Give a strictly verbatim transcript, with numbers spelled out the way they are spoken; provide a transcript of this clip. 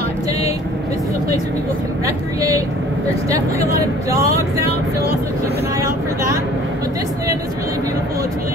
Hot day. This is a place where people can recreate. There's definitely a lot of dogs out, so also keep an eye out for that. But this land is really beautiful. It's really